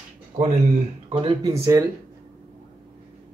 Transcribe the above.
Con el pincel.